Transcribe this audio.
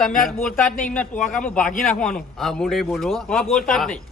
તમે આજ બોલતા જ નહીં, એમના ટોકામાં ભાગી નાખવાનું. હા, હું નહીં બોલું હો. હા, બોલતા જ નહીં.